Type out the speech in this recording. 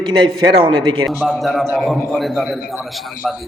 নাই, ফেরাউনে দেখি নাই। সংবাদ যারা বহন করে তাদেরকে আমরা সাংবাদিক।